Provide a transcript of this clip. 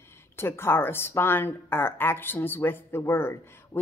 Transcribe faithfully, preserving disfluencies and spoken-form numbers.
to correspond our actions with the Word. We